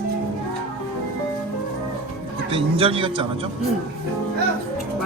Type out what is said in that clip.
어때? 인절미 같지 않았죠? 응.